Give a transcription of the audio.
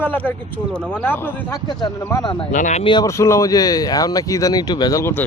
এলাকার কিচ্ছু হলো না, মানে আপনি যদি থাকতে চান মানা নাই। না না, আমি আবার শুনলাম ওই যে এখন নাকি ইদানিং একটু ভেজাল করতে।